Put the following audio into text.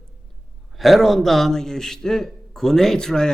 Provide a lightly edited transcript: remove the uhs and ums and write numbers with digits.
Heron Dağı'nı geçti, Kuneytra'ya